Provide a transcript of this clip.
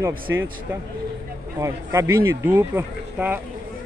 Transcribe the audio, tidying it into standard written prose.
900, tá? Olha, cabine dupla, tá?